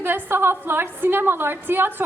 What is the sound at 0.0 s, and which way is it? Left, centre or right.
A woman's voice, right.